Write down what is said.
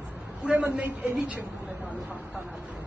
Ուրեմն մենք էլի չենք ունենալու հաղթանակներ։